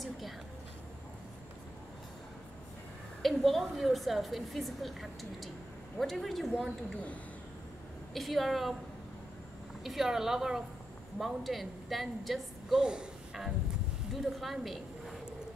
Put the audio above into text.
You can. Involve yourself in physical activity, whatever you want to do. If you are a lover of mountain, then just go and do the climbing.